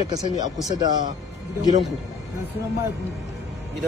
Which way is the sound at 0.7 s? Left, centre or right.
Centre.